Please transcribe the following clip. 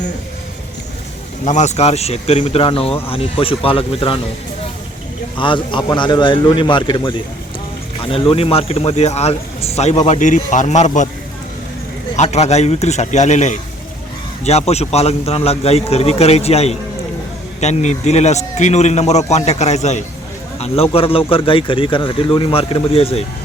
नमस्कार शेतकरी मित्रांनो आणि पशुपालक मित्रांनो, आज आपण आलेलो आहे लोणी मार्केटमध्ये आणि लोणी मार्केटमध्ये आज साईबाबा डेअरी फार्ममार्फत 18 गाई विक्रीसाठी आलेले आहे. ज्या पशुपालक मित्रांना गाई खरेदी करायची आहे, त्यांनी दिलेल्या स्क्रीनवरील नंबरवर कॉन्टॅक्ट करायचा आहे आणि लवकरात लवकर गाई खरेदी करण्यासाठी लोणी मार्केटमध्ये यायचं आहे.